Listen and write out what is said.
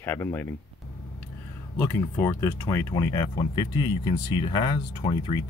Cabin lighting. Looking for this 2020 F-150, you can see it has 23.